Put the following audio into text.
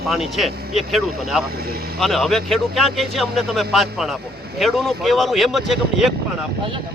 પાણી છે એ ખેડૂતોને આપવું જોઈએ. અને હવે ખેડૂત ક્યાં કહે છે અમને તમે 5 પાણ આપો? ખેડૂતનું કહેવાનું એમ જ છે કે અમને એક પાણ આપો.